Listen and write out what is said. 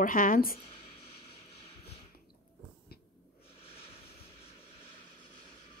Hands.